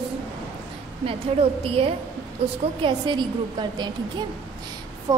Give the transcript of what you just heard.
Method होती है उसको कैसे रीग्रुप करते हैं, ठीक है।